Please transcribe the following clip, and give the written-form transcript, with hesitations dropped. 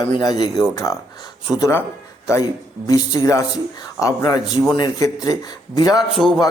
Stamina জেগে ওঠা। সুতরাং তাই বৃশ্চিক রাশি আপনার জীবনের ক্ষেত্রে বিরাট সৌভাগ্য।